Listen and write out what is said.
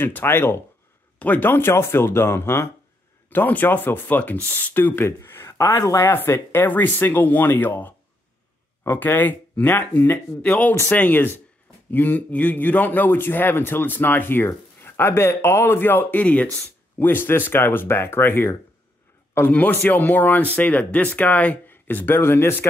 Title. Boy, don't y'all feel dumb, huh? Don't y'all feel fucking stupid? I laugh at every single one of y'all. Okay? Not the old saying is, you don't know what you have until it's not here. I bet all of y'all idiots wish this guy was back right here. Most of y'all morons say that this guy is better than this guy.